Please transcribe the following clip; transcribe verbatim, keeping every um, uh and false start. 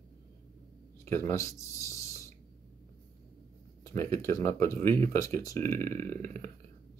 C'est quasiment si tu, tu mérites quasiment pas de vivre parce que tu.